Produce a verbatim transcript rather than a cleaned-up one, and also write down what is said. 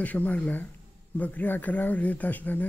सुमारला बकरी अकरावर येत असताना.